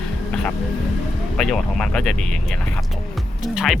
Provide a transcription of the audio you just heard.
นะครับ ประโยชน์ของมันก็จะดีอย่างเงี้ยนะครับผมใช้